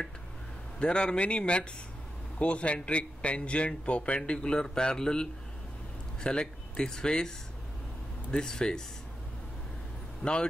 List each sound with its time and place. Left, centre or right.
0.7 s a man's voice: centre